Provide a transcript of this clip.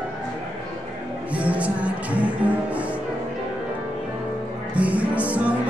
Hilltide careless, being so.